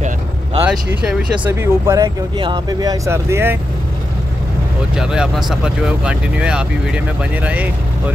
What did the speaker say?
आज शीशे वीशे सभी ऊपर है क्योंकि यहाँ पे भी आज सर्दी है। और चल रहे अपना सफ़र जो है वो कंटिन्यू है, आप ही वीडियो में बने रहे। और।